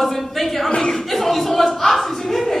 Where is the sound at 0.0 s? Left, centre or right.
Centre.